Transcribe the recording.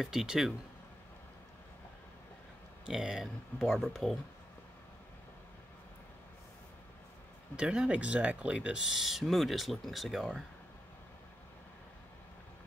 52 and barberpole. They're not exactly the smoothest looking cigar.